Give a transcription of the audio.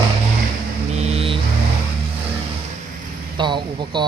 มี ต่ออุปกร